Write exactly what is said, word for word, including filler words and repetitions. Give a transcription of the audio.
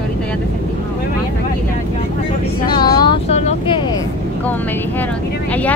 Ahorita ya te sentís más, más tranquila. No, solo que, como me dijeron, allá.